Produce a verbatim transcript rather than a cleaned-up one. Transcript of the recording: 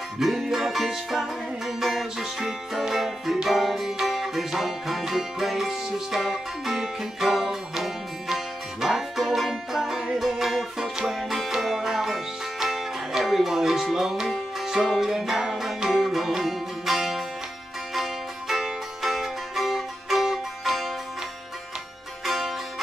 New York is fine, there's a street for everybody. There's all kinds of places that you can call home. There's life going by there for twenty-four hours, and everyone is lonely, so you're not on your own.